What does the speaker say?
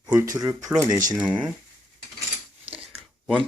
볼트를 풀어내신 후.